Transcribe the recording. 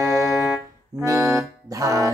नी धा.